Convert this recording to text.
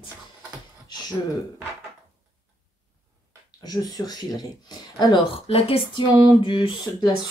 Je surfilerai. Alors, la question de la